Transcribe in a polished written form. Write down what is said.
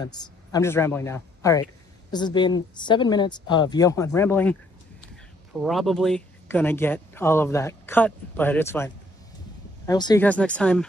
I'm just rambling now. All right, this has been 7 minutes of Yohaan rambling. Probably gonna get all of that cut, but it's fine. I will see you guys next time.